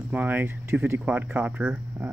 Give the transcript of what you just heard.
My 250 quadcopter.